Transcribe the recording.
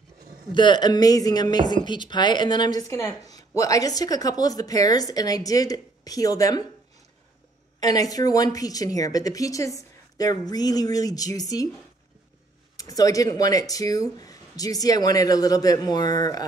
the amazing, amazing peach pie. And then I'm just gonna, well, I just took a couple of the pears and I did peel them. And I threw one peach in here, but the peaches, they're really, really juicy. So I didn't want it too juicy. I wanted a little bit more.